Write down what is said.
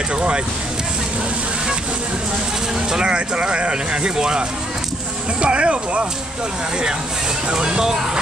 10块，16个，16个，两个去无啦，200个无啊，做两个去啊，来问多。